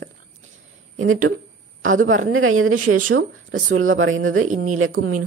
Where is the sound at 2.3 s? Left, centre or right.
Right.